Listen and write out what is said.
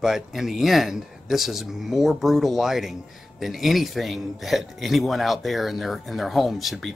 But in the end, this is more brutal lighting than anything that anyone out there in their home should be.